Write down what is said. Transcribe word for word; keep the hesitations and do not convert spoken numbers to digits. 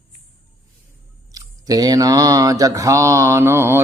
తేనా జఘానో.